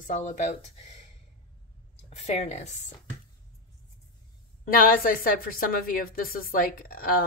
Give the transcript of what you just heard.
All about fairness. Now, as I said, for some of you, if this is like